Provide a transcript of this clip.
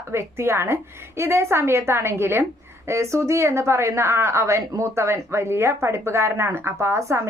വ്യക്തിയാണ്. ഇതേ സമയത്താണെങ്കിലും സുധി എന്ന് പറയുന്ന അവൻ മൂത്തവൻ വലിയ പഠിപ്പുകാരനാണ്. അപ്പൊ ആ